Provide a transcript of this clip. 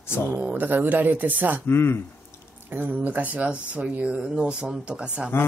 もうだから売られてさ、うん、昔はそういう農村とかさ、